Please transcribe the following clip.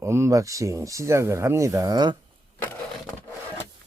언박싱 시작을 합니다.